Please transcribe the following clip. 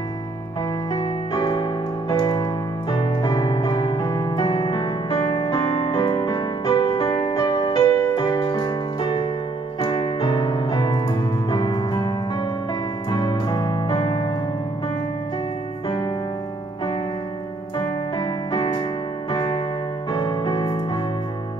(no speech)